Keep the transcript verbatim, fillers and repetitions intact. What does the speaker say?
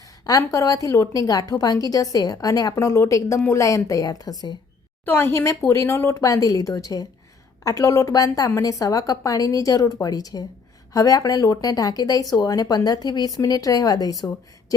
આમ કરવાથી લોટની ગાંઠો ભાંગી જશે અને આપણો લોટ એકદમ મુલાયમ તૈયાર થશે. તો અહીં મેં પૂરીનો લોટ બાંધી લીધો છે. આટલો લોટ બાંધતા મને સવા કપ પાણીની જરૂર પડી છે. હવે આપણે લોટને ઢાંકી દઈશું અને પંદરથી વીસ મિનિટ રહેવા દઈશું.